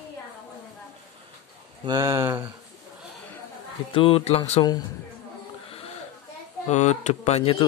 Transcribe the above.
Nah, itu langsung depannya tuh.